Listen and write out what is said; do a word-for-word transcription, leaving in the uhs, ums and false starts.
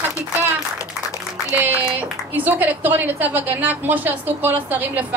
חקיקה לאיזוק אלקטרוני לצו הגנה, כמו שעשו כל השרים לפניי.